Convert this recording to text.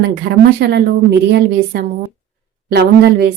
మనం గరం మసాలాలో మిరియాలు వేసాము, లవంగాలు వేసాము.